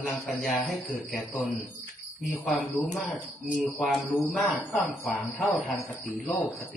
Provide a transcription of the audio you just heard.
ลังปัญญาให้เกิดแก่ตน มีความรู้มาก กว้างขวางเท่าทันคติโลกคติ